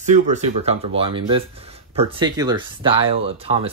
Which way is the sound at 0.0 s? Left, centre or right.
Right.